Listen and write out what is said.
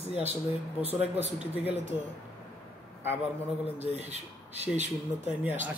আসলে বছর একবার ছুটিতে গেলে তো আবার মনে করেন যে সেই শূন্যতায় নিয়ে আসতে।